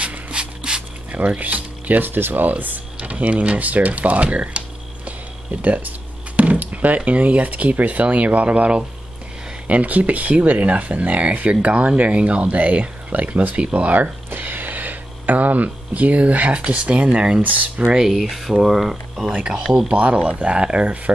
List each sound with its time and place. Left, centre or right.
0.0 s a sound: right
1.1 s speech: right
2.0 s speech: right
2.4 s speech: right
3.0 s a sound: right
7.1 s speech: right
13.9 s speech: right
17.4 s speech: right
18.2 s speech: centre
19.3 s speech: centre
19.9 s speech: right